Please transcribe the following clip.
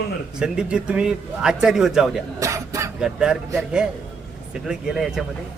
संदीपजी, तुम्ही आजचा दिवस जाऊ द्या, गद्दार बिद्दार हे सगळं गेलं याच्यामध्ये.